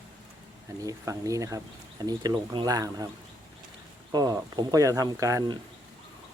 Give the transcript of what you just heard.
อันนี้ฝั่งนี้นะครับ อันนี้จะลงข้างล่างนะครับ ก็ผมก็จะทำการ